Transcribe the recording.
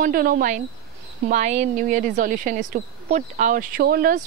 Want to know mine? My New Year resolution is to put our shoulders.